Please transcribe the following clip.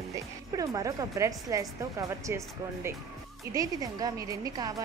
ఇప్పుడు మరొక bread స్లైస్తో cover చేసుకోండి. ఇదే విధంగా మీరు ఎన్ని కావాలి.